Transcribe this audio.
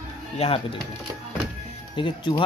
यहाँ पे देखिए, देखिए चूहा।